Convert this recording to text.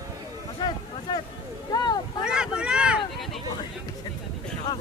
Wasit, wasit. Bola, bola.